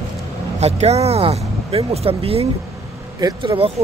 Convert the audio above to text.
Acá vemos también el trabajo.